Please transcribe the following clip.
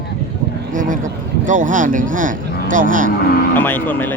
ไม่ครับ 951595 เอาใหม่ ทวนใหม่เลย